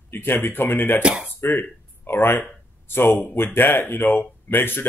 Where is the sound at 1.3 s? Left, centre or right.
Left.